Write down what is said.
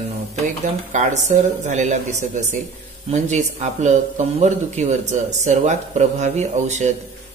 तो एकदम काळसर झालेला दिसत असेल, म्हणजेच आपलं कंबरदुखीवरचं सर्वात प्रभावी औषध.